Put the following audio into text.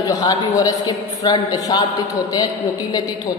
जो हार्बीवोरस के front sharp teeth होते हैं, नुकीले टीथ होते।